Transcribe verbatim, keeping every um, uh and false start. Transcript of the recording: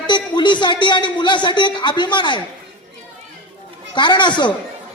प्रत्येक मुलीसाठी आणि मुलासाठी एक अभिमान आहे. कारण असं.